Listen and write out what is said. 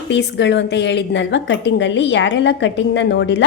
ಪೀಸ್ಗಳು ಅಂತ ಹೇಳಿದ್ನಲ್ವ ಕಟ್ಟಿಂಗಲ್ಲಿ, ಯಾರೆಲ್ಲ ಕಟ್ಟಿಂಗ್ನ ನೋಡಿಲ್ಲ.